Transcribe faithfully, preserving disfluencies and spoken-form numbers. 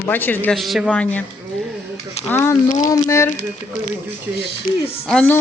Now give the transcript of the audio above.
Бачиш, для зшивання. А номер. А.